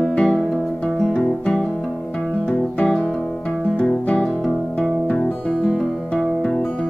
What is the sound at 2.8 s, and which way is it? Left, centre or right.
Music, centre.